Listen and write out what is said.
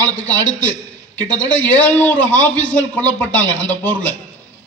காலத்துக்கு அடுத்து கிட்டத்தட்ட 700 ஹாஃபிஸ்கள் கொல்லப்பட்டாங்க அந்த போர்ல.